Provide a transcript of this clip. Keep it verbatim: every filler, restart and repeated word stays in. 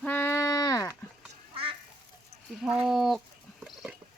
ห้า สิบหก